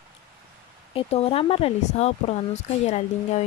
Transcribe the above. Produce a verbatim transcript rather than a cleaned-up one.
Etograma realizado por Danuska Geraldine.